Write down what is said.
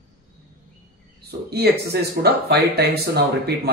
So ಈ exercise ಕೂಡ 5 times ನಾವು ರಿಪೀಟ್.